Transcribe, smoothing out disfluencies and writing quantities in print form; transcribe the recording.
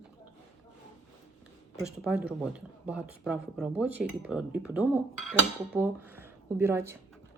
Приступаю до роботи. Багато справ і по роботі, і по дому треба поубирати.